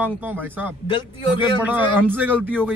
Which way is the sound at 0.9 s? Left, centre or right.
Centre.